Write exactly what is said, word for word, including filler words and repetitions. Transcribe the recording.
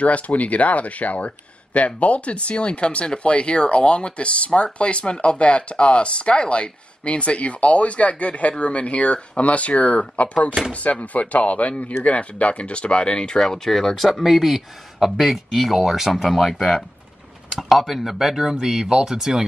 Dressed when you get out of the shower. That vaulted ceiling comes into play here, along with this smart placement of that uh, skylight, means that you've always got good headroom in here unless you're approaching seven foot tall. Then you're gonna have to duck in just about any travel trailer, except maybe a big eagle or something like that. Up in the bedroom, the vaulted ceiling